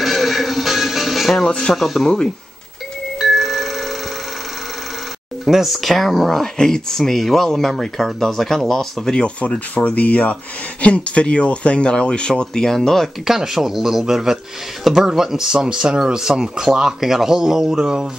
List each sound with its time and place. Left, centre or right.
0.0 s music: centre
1.7 s speech: centre
3.2 s music: centre
5.4 s speech: centre
13.3 s speech: centre